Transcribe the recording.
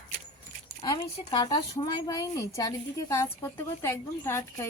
আমি সে কাটার সময় পাইনি, চারিদিকে কাজ করতে করতে একদম টাটকাই।